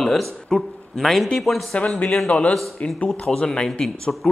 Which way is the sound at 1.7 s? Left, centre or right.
Left.